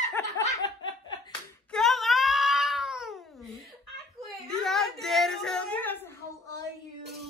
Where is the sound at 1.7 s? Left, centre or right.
Centre.